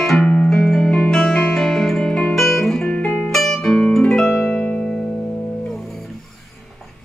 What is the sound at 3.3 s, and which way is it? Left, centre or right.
Music, centre.